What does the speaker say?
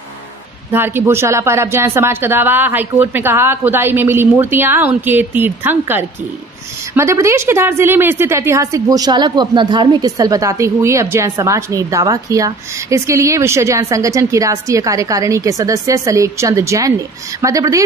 धार की भोजशाला पर अब जैन समाज का दावा, हाईकोर्ट में कहा खुदाई में मिली मूर्तियां उनके तीर्थंकर की। मध्य प्रदेश के धार जिले में स्थित ऐतिहासिक भोजशाला को अपना धार्मिक स्थल बताते हुए अब जैन समाज ने दावा किया। इसके लिए विश्व जैन संगठन की राष्ट्रीय कार्यकारिणी के सदस्य सलेक चंद जैन ने मध्य प्रदेश।